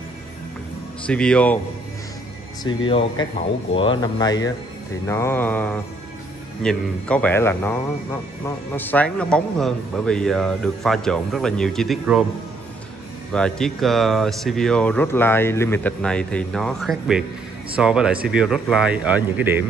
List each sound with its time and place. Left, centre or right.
1.0 s speech: centre
2.6 s speech: centre
13.3 s speech: centre